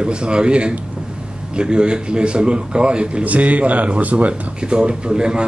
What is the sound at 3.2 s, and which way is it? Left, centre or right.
Speech, right.